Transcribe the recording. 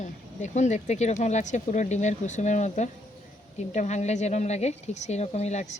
দেখুন দেখতে কীরকম লাগছে, পুরো ডিমের কুসুমের মতো। ডিমটা ভাঙলে যেরকম লাগে ঠিক সেই রকমই লাগছে।